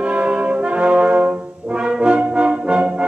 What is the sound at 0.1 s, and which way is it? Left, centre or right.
Brass instrument, right.